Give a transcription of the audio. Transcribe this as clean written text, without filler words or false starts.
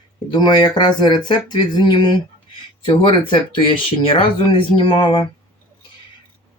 Думаю, якраз і рецепт відзніму. Цього рецепту я ще ні разу не знімала.